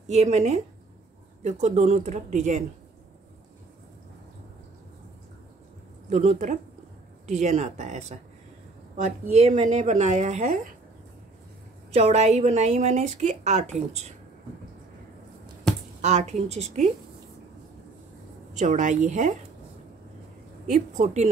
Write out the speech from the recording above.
ये मैंने देखो दोनों तरफ डिजाइन, दोनों तरफ डिजाइन आता है ऐसा। और ये मैंने बनाया है, चौड़ाई बनाई मैंने इसकी 8 इंच, 8 इंच इसकी चौड़ाई है। ये 49।